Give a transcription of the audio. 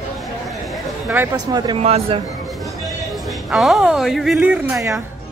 Давай посмотрим Маза. О, ювелирная.